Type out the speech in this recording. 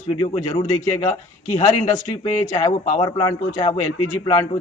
Video को जरूर देखिएगा कि हर इंडस्ट्री पे, चाहे वो पावर प्लांट हो, चाहे वो एलपीजी प्लांट हो।